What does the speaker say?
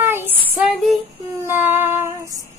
Sardinas.